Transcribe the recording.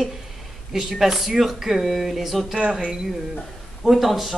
Et je ne suis pas sûre que les auteurs aient eu autant de chance.